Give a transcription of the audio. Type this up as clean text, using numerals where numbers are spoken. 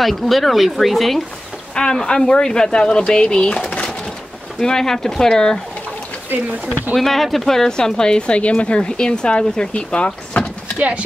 Like literally freezing. I'm worried about that little baby. We might have to put her in with her heat. We might have to put her someplace, like in with her inside with her heat box. Yeah.